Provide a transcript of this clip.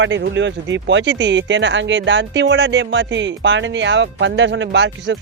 Rule level સુધી પહોંચી હતી. તેના અંગે દાંતીવાડા ડેમમાંથી પાણીની આવક 1512 ક્યુસેક.